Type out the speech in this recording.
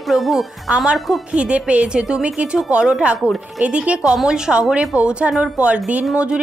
প্রভু, আমার খুব খিদে পেয়েছে, তুমি কিছু করো ঠাকুর। এদিকে কমল শহরে পৌঁছানোর পর দিনমজুরের